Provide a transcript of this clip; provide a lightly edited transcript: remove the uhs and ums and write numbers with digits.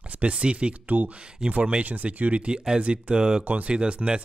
specific to information security as it considers